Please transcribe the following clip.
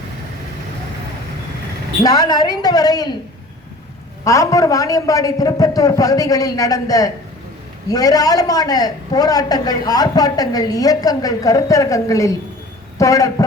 நான் அறிந்த வரையில் ஆம்பூர், வாணியம்பாடி, திருப்பத்தூர் பகுதிகளில் நடந்த ஏராளமான போராட்டங்கள், ஆர்ப்பாட்டங்கள், இயக்கங்கள், கருத்தரங்கங்களில் தோழர்.